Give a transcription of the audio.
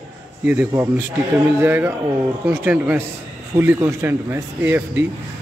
ये देखो आपने स्टिकर मिल जाएगा और constant mesh, fully constant mesh AFD।